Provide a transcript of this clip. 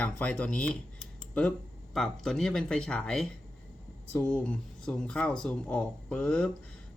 อย่างไฟตัวนี้ปุ๊บปรับตัวนี้เป็นไฟฉาย ซูม ซูมเข้าซูมออกปุ๊บ